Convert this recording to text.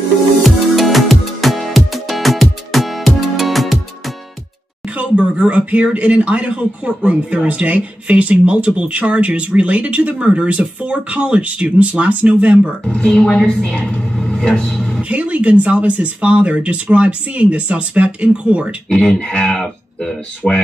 Kohberger appeared in an Idaho courtroom Thursday, facing multiple charges related to the murders of four college students last November. Do you understand? Yes. Kaylee Goncalves' father described seeing the suspect in court. He didn't have the swag.